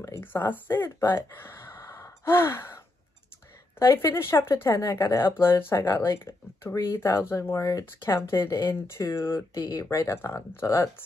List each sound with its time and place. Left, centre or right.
0.2 s speech: left
3.8 s speech: left
9.6 s speech: left
9.8 s speech: left